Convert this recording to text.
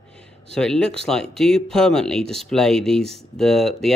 So it looks like, do you permanently display these the